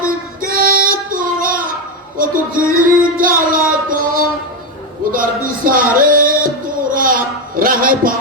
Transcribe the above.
কে তোরা কত জিরি জ্বালাতন, খোদার বিচারে তোরা রেহাই।